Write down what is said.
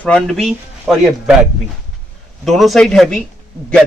Front भी और ये बैक भी, दोनों साइड हैवी।